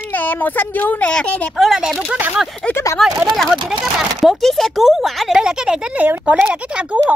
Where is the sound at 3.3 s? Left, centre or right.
Centre.